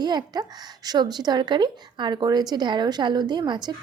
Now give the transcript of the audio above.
দিয়ে একটা সবজি তরকারি, আর করেছি ঢ্যাঁড়স আলু দিয়ে মাছের।